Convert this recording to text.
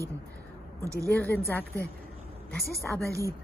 Und die Lehrerin sagte, das ist aber lieb.